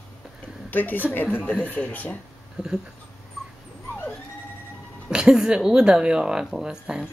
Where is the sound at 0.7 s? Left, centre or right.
Left.